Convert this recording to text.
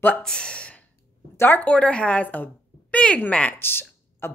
But Dark Order has a big match, a